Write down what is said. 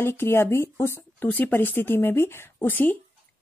क्रिया भी उस दूसरी परिस्थिति में भी उसी।